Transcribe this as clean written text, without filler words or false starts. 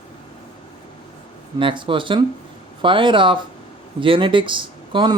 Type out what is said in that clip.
Next question, father of genetics कौन?